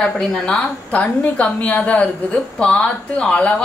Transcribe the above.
அப்படின்னா தண்ணி கம்மியாக தான் இருக்குது, பார்த்து அளவா.